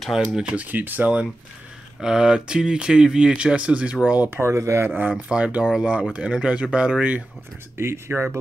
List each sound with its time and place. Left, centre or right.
0.1 s speech: centre
0.5 s speech: right
2.0 s speech: centre
4.3 s speech: right
5.1 s speech: centre
7.7 s speech: right